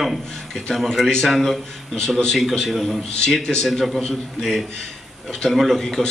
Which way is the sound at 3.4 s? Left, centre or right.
Centre.